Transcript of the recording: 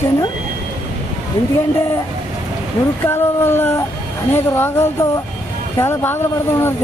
ఎందుకంటే మురుగు కాలువల వల్ల అనేక రోగాలతో చాలా బాధలు పడుతున్నారు.